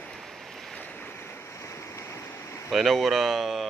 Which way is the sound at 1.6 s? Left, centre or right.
Left.